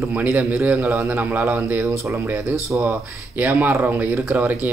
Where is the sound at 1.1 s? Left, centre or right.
Right.